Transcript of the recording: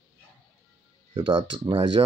That Nigeria.